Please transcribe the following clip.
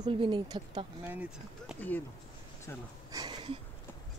बिल्कुल भी नहीं थकता। मैं नहीं थकता। ये लो, चलो।